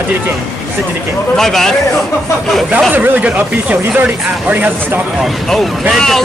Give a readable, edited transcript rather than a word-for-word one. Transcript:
Diddy King. You said Diddy King. My bad. That was a really good up B kill. He's already has a stock off. Oh, wow.